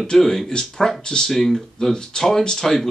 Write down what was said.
Doing is practicing the times table.